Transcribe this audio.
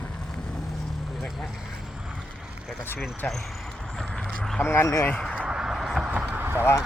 เหนื่อยฮะ แต่ก็ชื่นใจ ทำงานเหนื่อย แต่ว่า